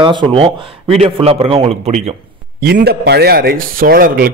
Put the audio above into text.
தான் சொல்லுவோம். வீடியோ ஃபுல்லாக பாருங்க, உங்களுக்கு பிடிக்கும். இந்த பழையாறை சோழர்களுக்கு